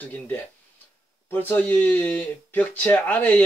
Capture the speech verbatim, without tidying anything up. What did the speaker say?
뚝인데 벌써 이 벽체 아래에.